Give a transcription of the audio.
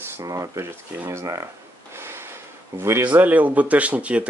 Но опять же таки, я не знаю. Вырезали ЛБТшники это.